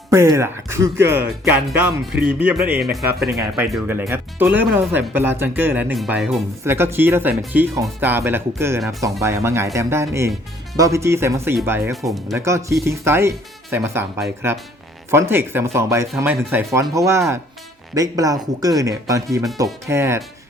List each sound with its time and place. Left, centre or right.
0.1 s speech: centre